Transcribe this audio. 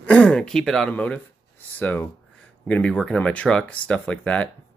Keep it automotive. So I'm going to be working on my truck, stuff like that.